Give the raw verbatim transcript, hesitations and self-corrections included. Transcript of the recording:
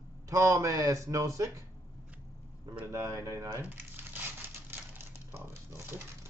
Thomas Nosek, number to nine ninety-nine. Thomas Nosek.